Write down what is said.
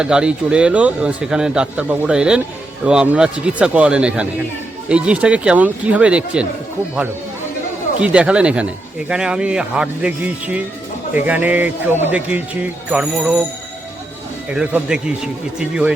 গাড়ি চলে এলো এবং সেখানে ডাক্তারবাবুরা এলেন এবং আপনারা চিকিৎসা করালেন এখানে। এই জিনিসটাকে কেমন কিভাবে দেখছেন? খুব ভালো। কি দেখালেন এখানে? এখানে আমি হার্ট দেখিয়েছি, এখানে চোখ দেখিয়েছি, চর্মরোগ এগুলো সব দেখিয়েছি, ইসিজি হয়েছে।